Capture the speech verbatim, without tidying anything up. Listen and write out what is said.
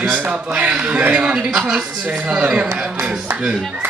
Stop by on your way I really want to do posters, Say hello. but we haven't done Do, do.